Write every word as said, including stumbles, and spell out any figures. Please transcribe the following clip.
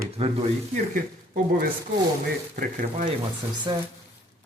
Твердої кірки, обов'язково ми прикриваємо це все.